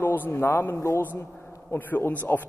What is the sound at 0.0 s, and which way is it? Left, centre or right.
A man's voice, left.